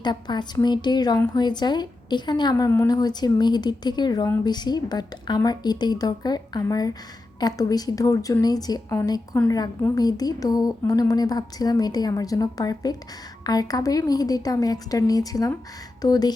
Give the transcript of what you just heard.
এটা 5 মিনিটেই রং হয়ে যায়। এখানে আমার মনে হয়েছে মেহেদির থেকে রং বেশি, বাট আমার এটাই দরকার। আমার এত বেশি ধৈর্য নেই যে অনেকক্ষণ রাখবো মেহেদি, তো মনে মনে ভাবছিলাম এটাই আমার জন্য পারফেক্ট। আর কাবেরী মেহেদিটা আমি এক্সট্রা নিয়েছিলাম, তো।